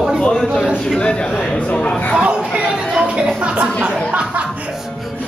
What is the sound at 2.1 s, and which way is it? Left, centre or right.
Speech, centre.